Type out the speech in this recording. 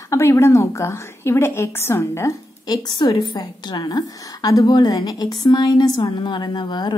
അപ്പൊ ഇവിടെ നോക്കുക, ഇവിടെ എക്സ് ഉണ്ട്, എക്സ് ഒരു ഫാക്ടറാണ്. അതുപോലെ തന്നെ എക്സ് മൈനസ് 1 എന്ന് പറയുന്ന വേറൊരു